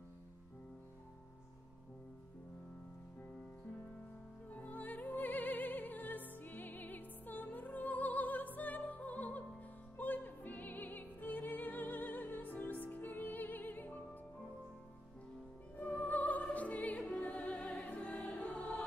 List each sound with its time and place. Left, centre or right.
4.5 s music: left
9.9 s opera: left
15.8 s music: left